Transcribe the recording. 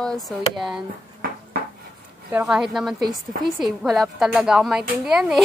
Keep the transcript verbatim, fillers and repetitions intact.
So, yan. Pero kahit naman face-to-face, eh, wala talaga akong maintindihan eh.